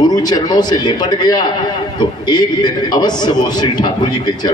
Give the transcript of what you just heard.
गुरु चरणों से लिपट गया तो एक दिन अवश्य वो श्री ठाकुर जी के चरण।